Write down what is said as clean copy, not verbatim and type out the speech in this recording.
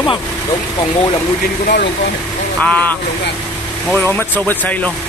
Đúng không? Đúng, còn mui là mui zin của nó luôn, có mui của Mitsubishi luôn.